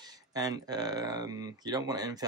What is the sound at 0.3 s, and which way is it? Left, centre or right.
Speech, centre.